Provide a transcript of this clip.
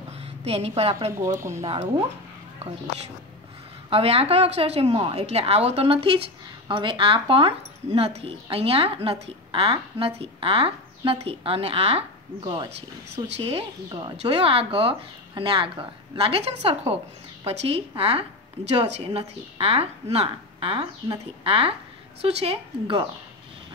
તો એની પર આપણે ગોળ કુંડાળું કરીશું. હવે આ કયો અક્ષર છે? મ. એટલે આવો તો નથી જ. હવે આ પણ નથી, અહીંયા નથી, આ નથી, આ નથી અને આ ગ છે. શું છે? ગ. જોયો, આ ગ અને આ ગ લાગે છે ને સરખો? પછી આ જ છે, નથી, આ ના, આ નથી, આ શું છે? ગ.